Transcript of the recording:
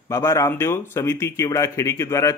बाबा रामदेव समिति केवड़ा खेड़ी के द्वारा।